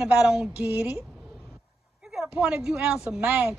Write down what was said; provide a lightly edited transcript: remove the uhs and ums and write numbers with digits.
If I don't get it. You get a point if you answer mine.